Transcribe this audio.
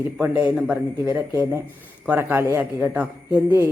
ഇരിപ്പുണ്ടേ എന്നും പറഞ്ഞിട്ട് ഇവരൊക്കെ എന്നെ കുറേ കളിയാക്കി കേട്ടോ. എന്ത്.